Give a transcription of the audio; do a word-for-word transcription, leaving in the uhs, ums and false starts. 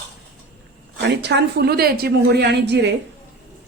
आणि छान फुलू द्यायची मोहरी आणि जिरे.